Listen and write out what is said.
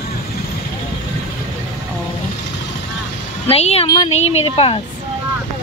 नहीं है अम्मा, नहीं है मेरे पास।